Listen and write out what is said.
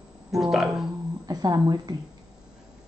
Brutal. Wow, hasta la muerte.